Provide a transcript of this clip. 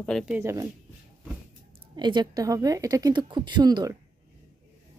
পেয়ে যাবেন। এই যে একটা হবে, এটা কিন্তু খুব সুন্দর।